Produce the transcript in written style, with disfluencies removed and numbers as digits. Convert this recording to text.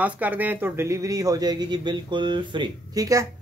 कर दें तो डिलीवरी हो जाएगी जी बिल्कुल फ्री, ठीक है।